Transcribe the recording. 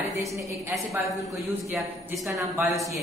हमारे देश ने एक ऐसे बायोफ्यूल को यूज किया जिसका नाम बायो CNG।